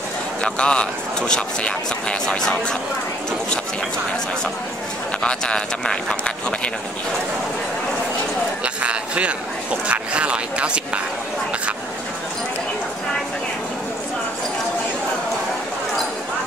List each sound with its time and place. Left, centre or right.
0.4 s speech: centre
5.2 s speech: centre
8.6 s speech: right